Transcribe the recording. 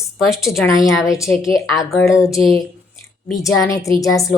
સ્પષ્ટ જણાઈ આવે છે કે આગળ જે બીજા અને ત્રીજા શ્લોક.